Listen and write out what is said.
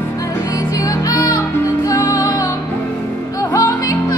I lead you out the door. So hold me.